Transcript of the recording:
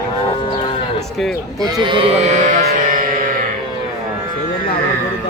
আজকে প্রচুর পরিমাণে কিন্তু আছে। সেই জন্য আমার গরুর।